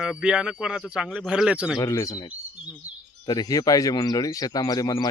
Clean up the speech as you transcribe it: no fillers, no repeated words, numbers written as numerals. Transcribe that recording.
बियाणं कोणाचं चांगले भरलेच नाही. भरलेच नाहीत. तर हे पाहिजे मंडळी शेतामध्ये मधमाशा.